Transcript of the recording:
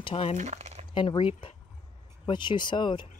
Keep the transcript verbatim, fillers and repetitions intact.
Time and reap what you sowed.